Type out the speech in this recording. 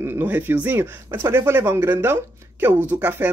No refilzinho, mas falei, eu vou levar um grandão, que eu uso o café.